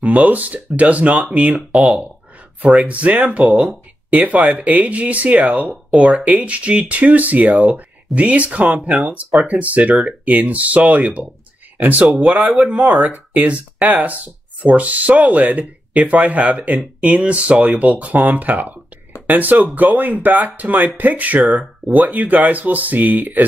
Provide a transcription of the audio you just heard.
Most does not mean all. For example, if I have AgCl or Hg2Cl, these compounds are considered insoluble. And so what I would mark is S for solid if I have an insoluble compound. And so going back to my picture, what you guys will see is